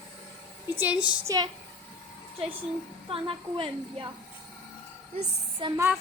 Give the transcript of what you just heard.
Widzieliście wcześniej pana Gołębia. To jest semafor.